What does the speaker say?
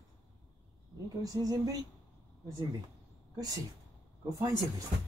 You go see Zimby? Go Zimby. Go see. Go find Zimby.